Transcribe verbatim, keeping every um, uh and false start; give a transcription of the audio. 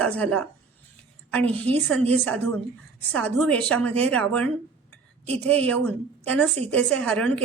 झाला आणि ही संधी साधून साधू वेशामध्ये रावण तिथे येऊन त्यानं सीतेचे हरण केले.